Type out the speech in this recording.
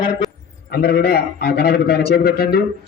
అందరూ కూడా ఆ గణపతి పైన చేతి పెట్టండి.